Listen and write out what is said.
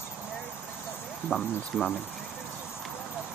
Mum's mummy.